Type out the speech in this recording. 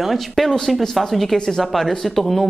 Pelo simples fato de que esses aparelhos se tornou